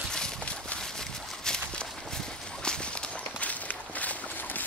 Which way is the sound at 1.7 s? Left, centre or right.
Centre.